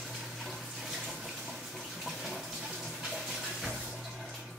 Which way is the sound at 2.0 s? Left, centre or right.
Centre.